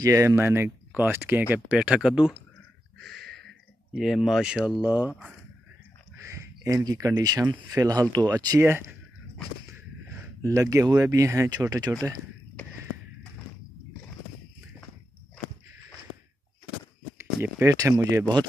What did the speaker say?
ये मैंने काश्त किए कि पेठा कद्दू, ये माशाअल्लाह इनकी कंडीशन फ़िलहाल तो अच्छी है, लगे हुए भी हैं छोटे छोटे। ये पेठे मुझे बहुत।